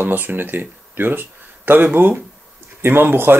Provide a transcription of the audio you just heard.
Sünneti diyoruz. Tabi bu İmam Buhari.